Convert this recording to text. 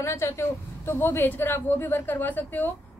चाहते हो तो वो भेजकर आप वो भी वर्क करवा सकते हो।